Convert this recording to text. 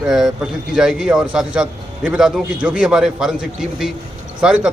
प्रचलित की जाएगी। और साथ ही साथ ये बता दूं कि जो भी हमारे फॉरेंसिक टीम थी, सारे।